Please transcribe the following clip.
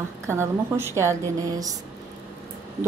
Kanalıma hoş geldiniz.